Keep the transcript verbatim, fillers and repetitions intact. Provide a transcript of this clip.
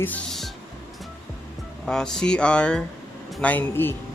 Is uh, C R nine E.